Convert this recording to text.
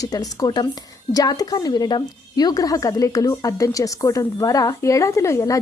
తెలుసుకోవటం, జాతకాన్ని వినడం, యుగ్రహ కదలికలు అర్థం చేసుకోవటం ద్వారా ఏడాదిలో ఎలా